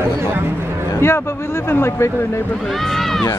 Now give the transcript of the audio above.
Yeah, but we live in like regular neighborhoods. Yeah.